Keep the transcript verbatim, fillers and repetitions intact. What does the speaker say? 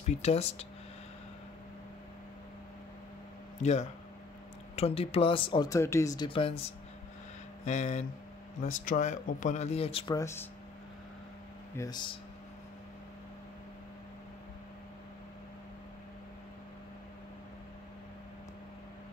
Speed test. Yeah, twenty plus or thirty depends. And let's try open AliExpress. Yes.